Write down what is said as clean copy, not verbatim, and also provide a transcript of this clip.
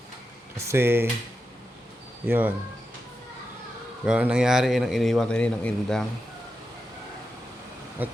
Kasi, yun. Gano'n nangyari, nang iniwan tayo ng Indang. At